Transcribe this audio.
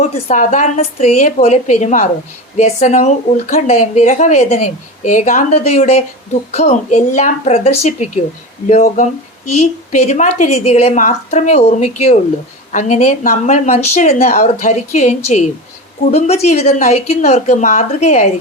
സാധാരണ സ്ത്രീയെ പോലെ പെരുമാറൂ. വ്യസനവും ഉത്കണ്ഠയും വിരഹവേദനയും ഏകാന്തതയുടെ ദുഃഖവും എല്ലാം പ്രദർശിപ്പിക്കൂ. ലോകം ഈ പെരുമാറ്റ രീതികളെ മാത്രമേ ഓർമ്മിക്കുകയുള്ളൂ. അങ്ങനെ നമ്മൾ മനുഷ്യരെന്ന് അവർ ധരിക്കുകയും ചെയ്യും. കുടുംബജീവിതം നയിക്കുന്നവർക്ക് മാതൃകയായിരിക്കും.